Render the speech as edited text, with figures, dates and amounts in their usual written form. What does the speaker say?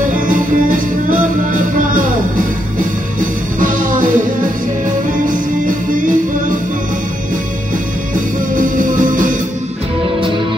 I have.